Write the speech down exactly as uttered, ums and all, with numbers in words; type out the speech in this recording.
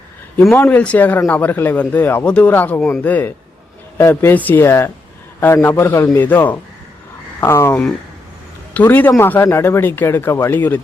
இமானுவேல் சேகரன் அவர்களை வந்து அவதூறாகவும் வந்து அஹ், பேசிய அஹ், நபர்கள் மீதும் ஆம், துரிதமாக நடவடிக்கை எடுக்க வலியுறுத்தி.